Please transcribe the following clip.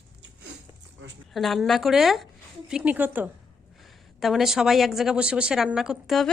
রান্না করে পিকনিক হতো, তার মানে সবাই এক জায়গায় বসে বসে রান্না করতে হবে।